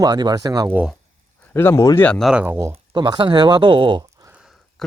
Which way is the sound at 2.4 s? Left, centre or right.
Right.